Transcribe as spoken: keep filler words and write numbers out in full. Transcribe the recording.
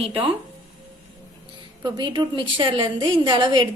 பண்ணிட்டோம். இப்போ பீட்ரூட் மிக்சர்லேருந்து இந்த அளவு எடுத்து.